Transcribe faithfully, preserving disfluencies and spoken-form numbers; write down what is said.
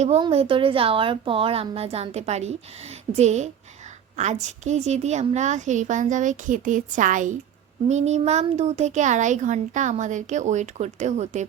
এবং ভেতরে যাওয়ার পর আমরা জানতে পারি যে আজকে যদি আমরা শেরে পাঞ্জাবে খেতে চাই, মিনিমাম দু থেকে আড়াই ঘন্টা আমাদেরকে ওয়েট করতে হতে।